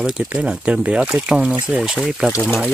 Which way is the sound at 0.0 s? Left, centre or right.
Centre.